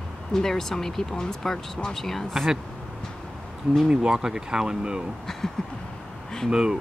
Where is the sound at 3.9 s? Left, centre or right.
Centre.